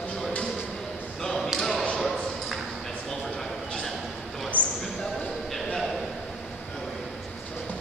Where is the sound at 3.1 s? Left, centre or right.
Centre.